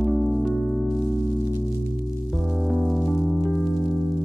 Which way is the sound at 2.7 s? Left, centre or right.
Centre.